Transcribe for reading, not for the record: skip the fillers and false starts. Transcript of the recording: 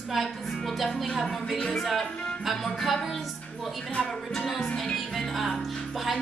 Subscribe, because we'll definitely have more videos up, more covers, we'll even have originals, and even behind